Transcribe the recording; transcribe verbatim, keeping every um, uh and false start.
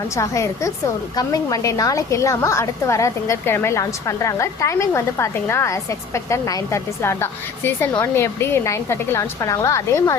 Launch ஆக இருக்குது. So coming Monday, நாளைக்கு இல்லாமல் அடுத்து வர திங்கட்கிழமை லான்ச் பண்ணுறாங்க. டைமிங் வந்து பார்த்தீங்கன்னா as expected nine thirty slot தான். சீசன் ஒன் எப்படி நைன் தேர்ட்டிக்கு லான்ச் பண்ணாங்களோ அதே மாதிரி.